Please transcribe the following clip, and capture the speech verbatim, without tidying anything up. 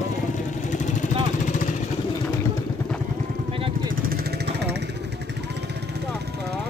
Não. Pega aqui. Não. Tá.